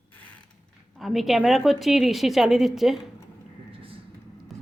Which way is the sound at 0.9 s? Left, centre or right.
Centre.